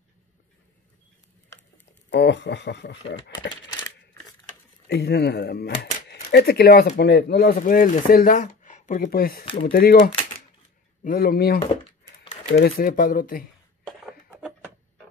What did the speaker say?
Oh, ja, ja, ja, ja. Mira nada más. Este que le vamos a poner, no le vamos a poner el de Zelda, porque pues, como te digo, no es lo mío. Pero este de padrote.